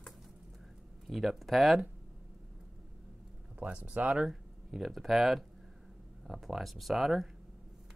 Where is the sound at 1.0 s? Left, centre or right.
Centre.